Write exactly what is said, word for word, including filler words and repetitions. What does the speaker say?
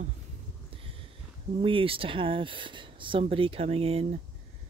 And we used to have somebody coming in.